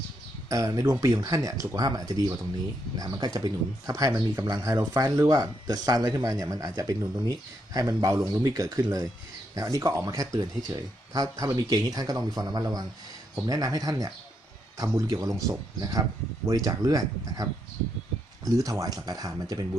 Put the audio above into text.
ในดวงปีของท่านเนี่ยสุขภาพมันอาจจะดีกว่าตรงนี้นะมันก็จะไปหนุนถ้าไพ่มันมีกำลัง Hierophant หรือว่า The Sun อะไรขึ้นมาเนี่ยมันอาจจะเป็นหนุนตรงนี้ให้มันเบาลงหรือไม่เกิดขึ้นเลยนะอันนี้ก็ออกมาแค่เตือนเฉยๆถ้ามันมีเกณฑ์นี้ท่านก็ต้องมีความระมัดระวัง ผมแนะนำให้ท่านเนี่ย ทำบุญเกี่ยวกับโลงศพนะครับ บริจาคเลือดนะครับ หรือถวายสังฆทานมันจะเป็นบุญ